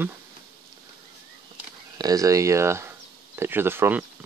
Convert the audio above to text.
There's a picture of the front.